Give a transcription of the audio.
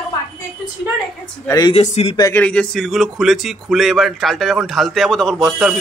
বাটিতে একটু ছিল রেখেছি। আর এই যে সিল প্যাকের এই যে সিলগুলো খুলেছি, খুলে এবার চালটা যখন ঢালতে যাবো তখন বস্তার।